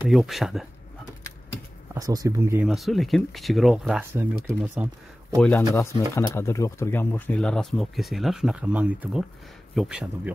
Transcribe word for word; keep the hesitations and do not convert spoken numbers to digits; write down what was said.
Yopishadi. Asosiy bunga emas u, lekin kichikroq rasm yoki bo'lmasam oilani rasmi, qanaqadir yoqtirgan mashinalar rasmini olib kelsanglar, shunaqa magniti bor, yopishadi bu yoqqa.